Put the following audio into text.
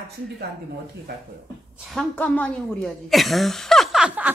준비도 안 되면 어떻게 갈 거예요? 잠깐만요, 그래야지.